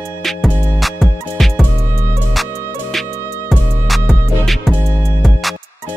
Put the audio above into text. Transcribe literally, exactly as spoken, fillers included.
(no speech)